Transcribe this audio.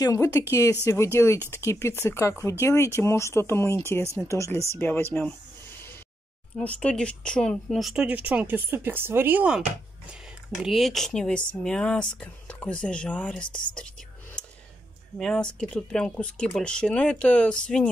Чем вы такие, если вы делаете такие пиццы, как вы делаете, может, что-то мы интересное тоже для себя возьмем. Ну что, девчонки, супик сварила. Гречневый с мяском. Такой зажаристый, смотрите. Мяски тут прям куски большие. Но это свинина.